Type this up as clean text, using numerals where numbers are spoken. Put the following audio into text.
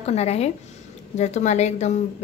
दाखवणार आहे. जर तुम्हाला एकदम.